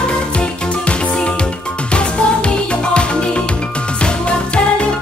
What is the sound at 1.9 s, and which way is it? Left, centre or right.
Music, left.